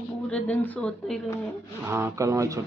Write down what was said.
पूरे दिन सोते ही रहे। हाँ, कल वही।